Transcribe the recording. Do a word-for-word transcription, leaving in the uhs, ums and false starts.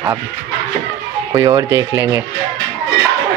अब कोई और देख लेंगे।